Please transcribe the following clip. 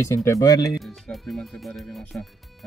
Întrebările. Deci la prima întrebare avem așa.